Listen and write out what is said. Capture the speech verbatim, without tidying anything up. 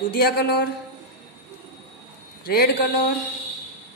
Dudhiya colour, red colour.